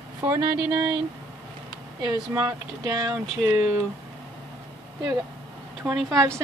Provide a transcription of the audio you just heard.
$4.99. It was marked down to, there we go, 25 cents.